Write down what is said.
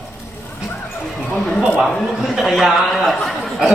ผมก็รู้บอกว่ามึงขึ้นจักรยานอะ